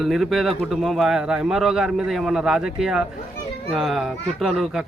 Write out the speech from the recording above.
నిరుపేద కుటుంబం. ఎంఆర్ఓ గారి మీద ఏమన్నా రాజకీయ కుట్రలు.